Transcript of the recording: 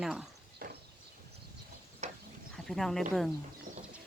เนาะ ให้พี่น้องได้เบิ่ง